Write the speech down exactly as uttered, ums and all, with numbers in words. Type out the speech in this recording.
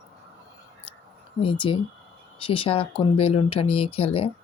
এই যে সে সারাক্ষণ বেলুনটা নিয়ে খেলে।